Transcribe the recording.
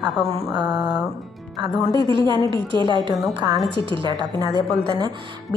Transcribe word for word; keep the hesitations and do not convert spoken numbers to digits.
അപ്പം അതുകൊണ്ട് ഇതിൽ ഞാൻ ഡീറ്റെയിൽ ആയിട്ടൊന്നും കാണിച്ചിട്ടില്ല കേട്ടോ. പിന്നെ അതേപോലെ തന്നെ.